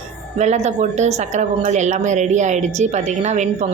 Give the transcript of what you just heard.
வெல்லத்தை போட்டு சக்கரை பொங்கல் எல்லாமே ரெடி ஆகிடுச்சி. பார்த்திங்கன்னா வெண்பொங்கல்.